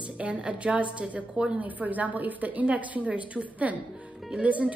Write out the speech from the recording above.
And adjust it accordingly. For example, if the index finger is too thin, you listen to